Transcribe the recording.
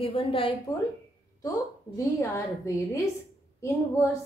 Given dipole, तो VR varies inverse.